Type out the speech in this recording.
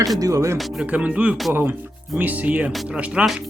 Переглядів, але рекомендую, в кого в місті є траш-траш.